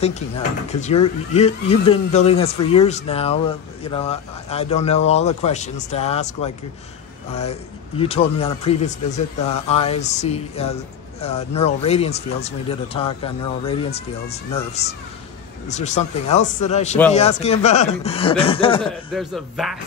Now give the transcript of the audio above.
Thinking of? Because you've been building this for years now. You know, I don't know all the questions to ask. Like you told me on a previous visit, the eyes see neural radiance fields. We did a talk on neural radiance fields, NeRFs. Is there something else that I should be asking about? I mean, there's a vast